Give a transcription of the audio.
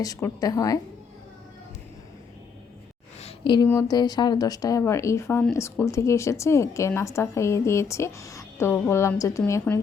শেষ করতে হয়। এরই মধ্যে 10:30টায় আবার ইরফান স্কুল থেকে এসেছে, একে নাস্তা খাইয়ে দিয়েছি। তো বললাম যে তুমি এখন।